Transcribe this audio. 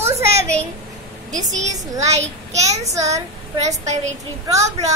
Those having disease like cancer, respiratory problem.